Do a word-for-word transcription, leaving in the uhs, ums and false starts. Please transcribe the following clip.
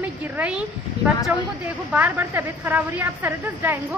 में गिर रही, बच्चों को देखो बार बार तबीयत खराब हो रही है। अब सरदस्त डेंगू।